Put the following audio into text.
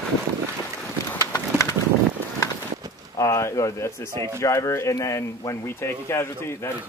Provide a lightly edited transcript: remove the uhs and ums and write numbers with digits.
That's the safety driver, and then when we take a casualty, that is